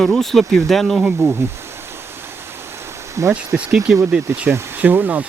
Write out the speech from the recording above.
Русло Південного Бугу. Бачите, скільки води тече. Всього на.